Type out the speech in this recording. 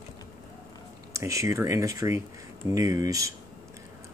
And Shooter Industry News.